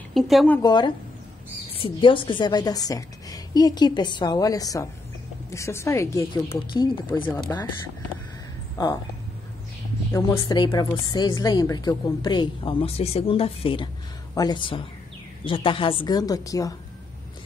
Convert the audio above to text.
Então, agora, se Deus quiser, vai dar certo. E aqui, pessoal, olha só. Deixa eu só erguer aqui um pouquinho, depois eu abaixo. Ó, eu mostrei pra vocês, lembra que eu comprei? Ó, mostrei segunda-feira. Olha só, já tá rasgando aqui, ó.